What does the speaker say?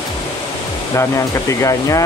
Dan yang ketiganya